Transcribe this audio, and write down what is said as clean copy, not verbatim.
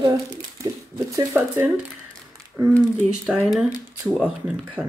beziffert sind, die Steine zuordnen kann.